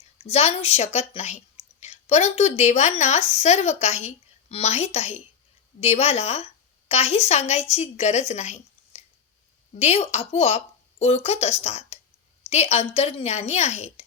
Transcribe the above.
जाणू शकत नाही, परंतु देवांना सर्व काही माहीत आहे. देवाला काही सांगायची गरज नाही. देव आपोआप ओळखत असतात. ते अंतर्ज्ञानी आहेत.